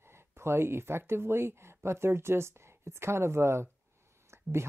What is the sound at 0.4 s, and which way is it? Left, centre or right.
Speech, right.